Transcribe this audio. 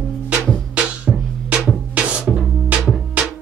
(no speech)